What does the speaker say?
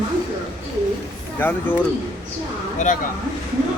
ഇതാണ് ചോറ്. ഒരാൾക്കാ.